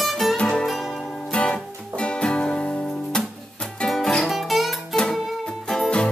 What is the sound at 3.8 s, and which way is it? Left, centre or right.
Music, centre.